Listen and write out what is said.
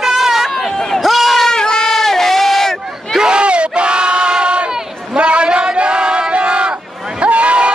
Hey, hey, hey, goodbye. Na, na, na, na.